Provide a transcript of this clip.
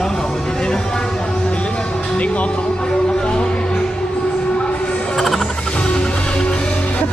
Dili. Take out ako.